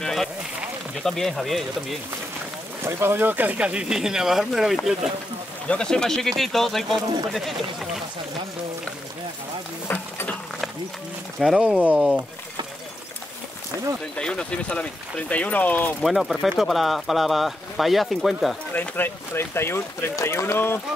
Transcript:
Yo también, Javier, yo también. Ahí paso yo casi casi sin bajarme de la bicicleta. Yo que soy más chiquitito, doy con un cuertecito. Claro. 31, sí me sale a mí. 31. Bueno, perfecto, para allá 50. 31, 31.